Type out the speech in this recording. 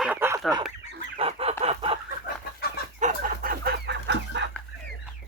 Так.